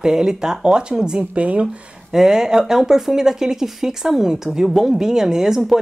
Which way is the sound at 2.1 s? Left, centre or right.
Centre.